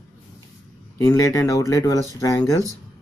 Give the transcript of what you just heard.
Inlet and outlet velocity triangles.